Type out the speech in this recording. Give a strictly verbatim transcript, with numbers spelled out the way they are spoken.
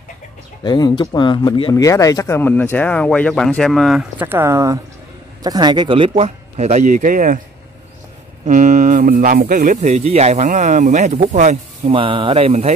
Để một chút mình mình ghé đây chắc mình sẽ quay cho các bạn xem chắc chắc hai cái clip quá. Thì tại vì cái mình làm một cái clip thì chỉ dài khoảng mười mấy hai chục phút thôi, nhưng mà ở đây mình thấy.